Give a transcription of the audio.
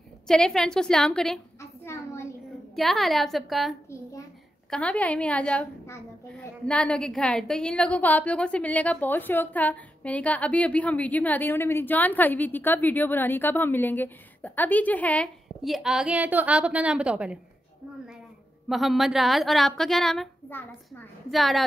चलें फ्रेंड्स को सलाम करें। अस्सलाम वालेकुम। क्या हाल है आप सबका? ठीक है। कहाँ पे आए हुए आज आप? नानों के घर। नानों के घर। तो इन लोगों को आप लोगों से मिलने का बहुत शौक था। मैंने कहा अभी अभी हम वीडियो बनाते हैं, इन्होंने मेरी जान खाई हुई थी कब वीडियो बनानी, कब हम मिलेंगे। तो अभी जो है ये आ गए हैं। तो आप अपना नाम बताओ पहले। मोहम्मद राज। और आपका क्या नाम है? ज़ारा।